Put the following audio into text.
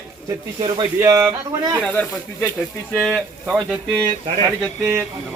3600 रुपये BM, 3000, 3500, 3600, 36.25, 36.5.